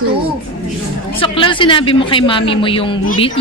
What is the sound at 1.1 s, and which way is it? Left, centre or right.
Speech, centre.